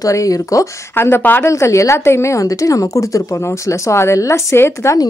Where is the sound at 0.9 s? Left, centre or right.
Left.